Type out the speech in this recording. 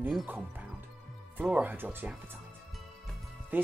New compound, fluorohydroxyapatite. This